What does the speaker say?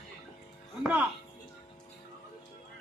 Munna.